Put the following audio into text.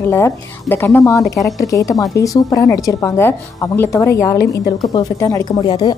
அந்த கண்ணம்மா அந்த கேரக்டருக்கு ஏற்ற மாதிரி சூப்பராக நடிச்சிருப்பாங்க. அவங்கள தவிர யாராலையும் இந்த அளவுக்கு பர்ஃபெக்டாக நடிக்க முடியாது.